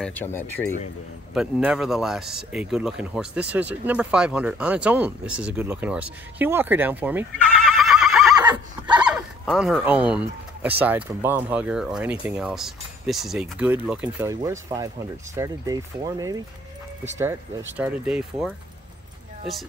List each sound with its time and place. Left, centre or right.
0.0 s speech: centre
1.3 s a man's voice: centre
8.4 s neigh: centre
9.0 s a man's voice: centre